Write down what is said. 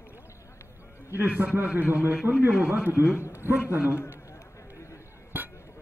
Qui laisse sa place désormais au numéro 22, Fontano.